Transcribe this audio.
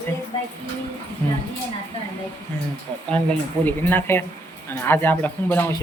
એક બાકી, બે ના ત્રણ બાકી. તો ત્રણ લાઈન પૂરી કરી નાખે. અને આજે આપણે શું બનાવવું છે?